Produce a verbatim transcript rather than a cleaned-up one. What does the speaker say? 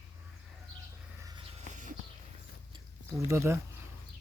Burada da.